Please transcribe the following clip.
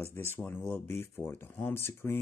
This one will be for the home screen.